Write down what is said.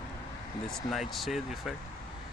This nightshade effect.